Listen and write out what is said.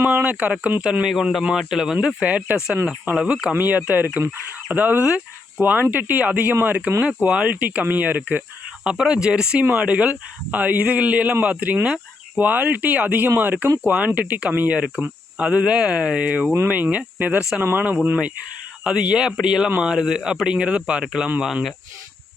கறக்கும் தன்மை கொண்ட மாட்டில் வந்து ஃபேட்டசன் அளவு கம்மியாக தான் இருக்கும். அதாவது குவான்டிட்டி அதிகமாக இருக்குங்க, குவாலிட்டி கம்மியாக இருக்குது. அப்புறம் ஜெர்சி மாடுகள் இதுகளெல்லாம் பார்த்துட்டிங்கன்னா குவாலிட்டி அதிகமாக இருக்கும், குவான்டிட்டி கம்மியாக இருக்கும். அதுதான் உண்மைங்க, நிதர்சனமான உண்மை. அது ஏன் அப்படியெல்லாம் மாறுது அப்படிங்கிறத பார்க்கலாம் வாங்க.